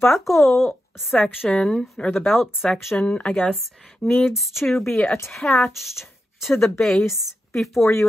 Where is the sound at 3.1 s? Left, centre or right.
Centre.